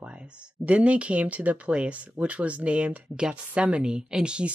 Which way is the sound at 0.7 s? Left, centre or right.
Centre.